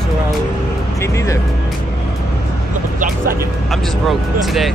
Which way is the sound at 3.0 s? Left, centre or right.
Right.